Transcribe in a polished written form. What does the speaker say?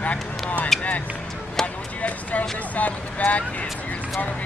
Back to the line. Next. Guys, I want you guys to start on this side with the backhand. So you're going to start over